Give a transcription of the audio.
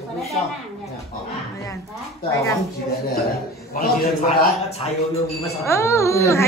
Ayan. 忘记了柴油有没啥？哦。